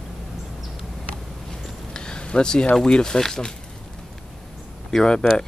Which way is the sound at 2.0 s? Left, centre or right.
Centre.